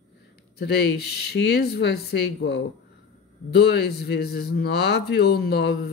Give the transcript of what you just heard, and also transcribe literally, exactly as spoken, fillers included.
três x vai ser igual a dois vezes nove ou nove.